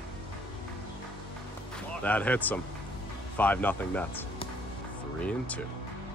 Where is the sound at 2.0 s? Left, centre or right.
Centre.